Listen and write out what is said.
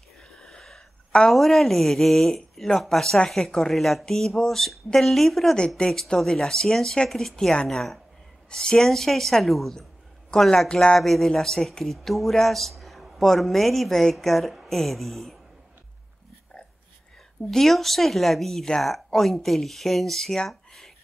Ahora leeré los pasajes correlativos del libro de texto de la ciencia cristiana, Ciencia y Salud, con la clave de las Escrituras, por Mary Baker Eddy. Dios es la vida o inteligencia.